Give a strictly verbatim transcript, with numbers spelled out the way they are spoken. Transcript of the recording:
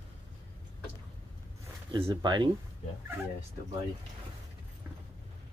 Is it biting? Yeah. Yeah, it's still biting.